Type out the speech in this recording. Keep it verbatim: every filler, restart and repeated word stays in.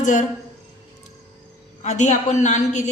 जर आधी आपण नान केले.